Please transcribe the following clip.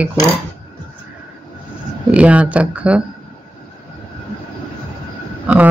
को यहाँ तक।